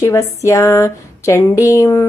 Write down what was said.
शिवस्य चण्डीं।